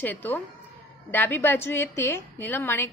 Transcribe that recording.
છે તો ડાબી બાજુએ તે નીલમ માણેક.